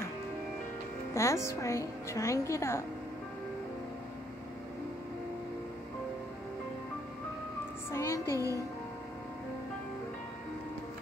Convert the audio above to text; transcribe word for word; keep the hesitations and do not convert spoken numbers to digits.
That's right. Try and get up. Sandy.